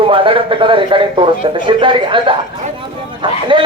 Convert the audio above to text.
ಮಾತಾಡಿರ್ತಕ್ಕಂಥ recording ತೋರಿಸ್ತೇನೆ ಸಿದ್ಧಾರಿಗೆ ಅಂತ.